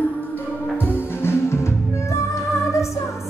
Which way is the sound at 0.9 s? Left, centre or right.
Left.